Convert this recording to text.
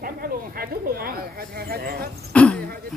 Luôn, hai thước luôn hả?